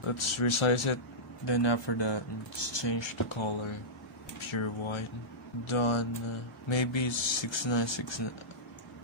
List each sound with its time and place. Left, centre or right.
0.0 s speech: left
1.4 s speech: left
6.7 s speech: left